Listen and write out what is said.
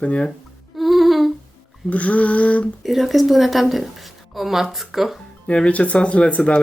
To nie. Brrr. Irokez był na tamten. O matko. Nie, wiecie co? Lecę dalej.